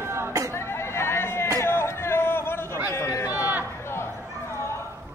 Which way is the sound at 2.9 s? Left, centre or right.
Left.